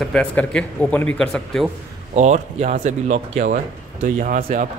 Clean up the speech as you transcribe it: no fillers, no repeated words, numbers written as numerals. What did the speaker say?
Press करके open भी कर सकते हो और यहाँ से भी लॉक किया हुआ है, तो यहाँ से आप।